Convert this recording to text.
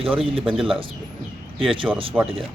ಅವರು ಇಲ್ಲಿ ಬಂದಿಲ್ಲ, TH ಅವರು ಸ್ಪಾಟಿಗೆ.